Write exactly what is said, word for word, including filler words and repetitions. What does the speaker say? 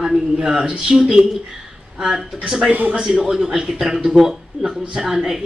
Aming uh, shooting. At kasabay po kasi noon yung Alkitrang Dugo na kung saan ay.